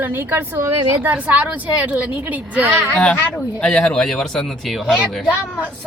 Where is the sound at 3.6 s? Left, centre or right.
Centre.